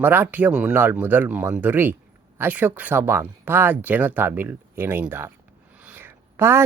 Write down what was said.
மராட்டிய முன்னாள் முதல் மந்திரி அசோக் சவான் ஜனதாவில் இணைந்தார்.